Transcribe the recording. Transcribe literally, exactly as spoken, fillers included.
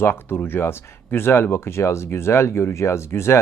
Uzak duracağız. Güzel bakacağız, güzel göreceğiz, güzel.